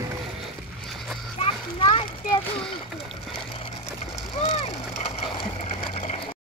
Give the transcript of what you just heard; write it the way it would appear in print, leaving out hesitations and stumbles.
That's not definitely. Run!